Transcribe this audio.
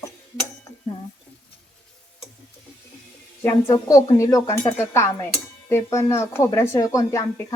हे आमचं कोकणी लोकांसारखं काम आहे. ते पण खोबऱ्याशिवाय कोणती आमटी.